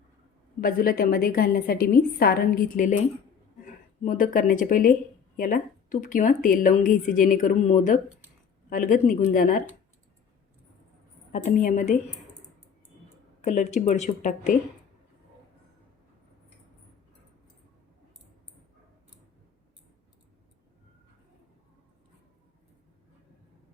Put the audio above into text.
बाजूला त्यामध्ये घालण्यासाठी मी सारण घेतलेलं आहे. मोदक करण्याच्या पहिले याला तूप किंवा तेल लावून घ्यायचे, जेणेकरून मोदक अलगद निघून जाणार. आता मी यामध्ये कलरची बडीशेप टाकते.